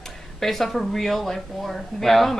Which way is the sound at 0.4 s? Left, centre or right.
Centre.